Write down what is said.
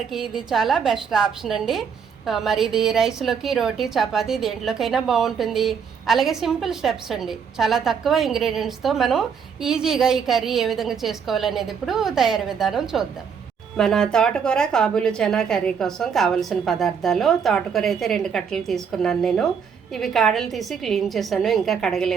ఇది చాలా best option అండి. మరి ఇది రైస్లోకి, రోటీ, చపాతీ దేంట్లోకైనా బాగుంటుంది. అలాగే సింపుల్ స్టెప్స్ అండి. చాలా తక్కువ ఇంగ్రీడియంట్స్తో మనం ఈజీగా ఈ కర్రీ ఏ విధంగా చేసుకోవాలనేది ఇప్పుడు తయారీ విధానం చూద్దాం. మన తోటకూర కాబూలు చనా కర్రీ కోసం కావలసిన పదార్థాలు: తోటకూర అయితే 2 కట్టలు తీసుకున్నాను నేను. ఇవి కాడలు తీసి క్లీన్ చేశాను, ఇంకా కడగలేదు.